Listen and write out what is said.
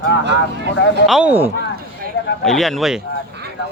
เอ้า ไปเลี่ยนเว้ย